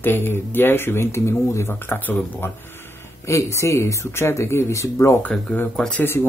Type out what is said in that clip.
10-20 minuti, fa il cazzo che vuole. E se succede che vi si blocca qualsiasi.